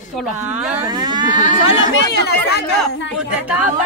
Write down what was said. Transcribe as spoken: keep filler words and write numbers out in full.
Solo así. Ah. Solo medio la saca. Usted estaba.